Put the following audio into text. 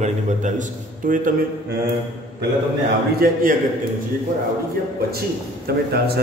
વગાડીને બતાવીશ. તો એ તમે પહેલાં તમને આવડી જાય એ અગત્યનું છે. એકવાર આવડી ગયા પછી તમે તાલ.